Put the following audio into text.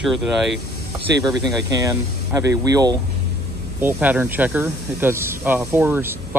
Sure that I save everything I can. I have a wheel bolt pattern checker. It does 4,